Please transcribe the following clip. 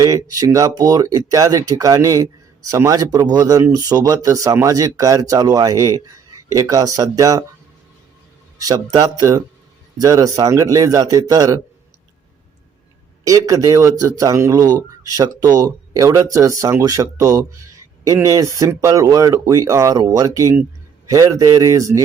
Singapore इत्यादी ठिकाणी समाज प्रबोधन सोबत सामाजिक कार्य चालू आहे. एका साध्या शब्दात जर सांगितले जाते तर एक देवच चांगलू शकतो एवढंच सांगू शकतो. In a simple word, we are working where there is.